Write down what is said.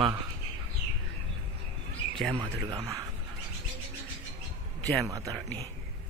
जय माँ दुर्गा माँ, जय माता रानी।